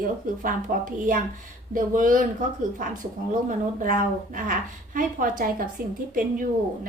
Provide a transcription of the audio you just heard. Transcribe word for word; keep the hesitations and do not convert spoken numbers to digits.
ก็คือความพอเพียง The World ก็คือความสุขของโลกมนุษย์เรานะคะ ให้พอใจกับสิ่งที่เป็นอยู่